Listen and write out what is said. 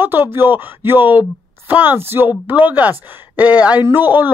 Lot of your fans, your bloggers, I know all.